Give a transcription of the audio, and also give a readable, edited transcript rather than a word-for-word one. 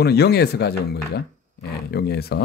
이거는 영에서 가져온 거죠. 예, 여기에서.